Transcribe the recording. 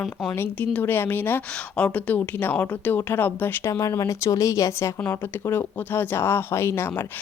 অনেক দিন ধরে আমি না অটোতে উঠি না, অটোতে ওঠার অভ্যাসটা আমার মানে চলেই গেছে। এখন অটোতে করে কোথাও যাওয়া হয় না আমার।